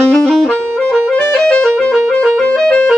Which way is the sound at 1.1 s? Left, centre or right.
Left.